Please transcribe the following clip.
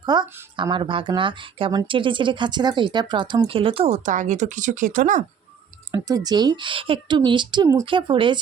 আমার ভাগনা কেমন চেটে চেটে খাচ্ছে দেখো। এটা প্রথম খেলো তো, ও তো আগে তো কিছু খেত না। তো যেই একটু মিষ্টি মুখে পড়েছে।